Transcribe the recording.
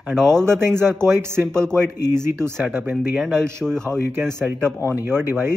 And all the things are quite simple, quite easy to set up. In the end, I'll show you how you can set it up on your device.